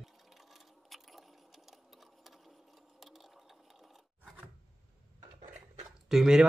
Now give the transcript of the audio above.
तो ये मेरे।